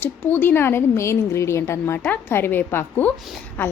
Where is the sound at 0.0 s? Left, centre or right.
Left.